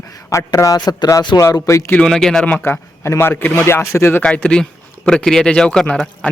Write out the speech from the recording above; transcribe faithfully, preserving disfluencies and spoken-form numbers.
अठरा, सतरा, सोळा रुपये किलोनं घेणार मका आणि मार्केटमध्ये असं त्याचं काहीतरी प्रक्रिया त्याच्यावर करणार. आणि.